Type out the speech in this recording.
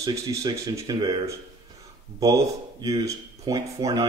66-inch conveyors. Both use 0.49